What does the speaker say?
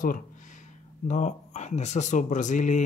Но не са съобразили.